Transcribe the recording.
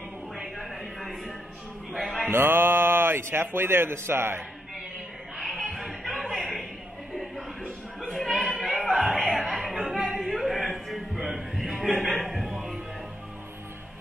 Nice. Halfway there this side.